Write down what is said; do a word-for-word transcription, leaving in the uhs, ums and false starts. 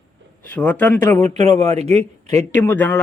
స్వతంత్ర వృత్తుల వారికి రెట్టింపు ధనలాభం.